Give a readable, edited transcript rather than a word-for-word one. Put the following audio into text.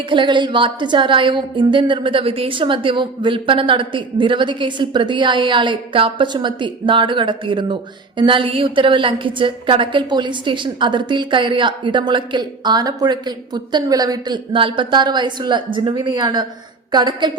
മേഖലകളിൽ വാറ്റുചാരായവും ഇന്ത്യൻ നിർമ്മിത വിദേശ മദ്യവും വിൽപ്പന നടത്തി നിരവധി കേസിൽ പ്രതിയായയാളെ കാപ്പ ചുമത്തി നാടുകടത്തിയിരുന്നു. എന്നാൽ ഈ ഉത്തരവ് ലംഘിച്ച് കടക്കൽ പോലീസ് സ്റ്റേഷൻ അതിർത്തിയിൽ കയറിയ ഇടമുളയ്ക്കൽ ആനപ്പുഴയ്ക്കൽ പുത്തൻ വിളവീട്ടിൽ 46 വയസ്സുള്ള ജിനുവിനെയാണ് കടക്കൽ.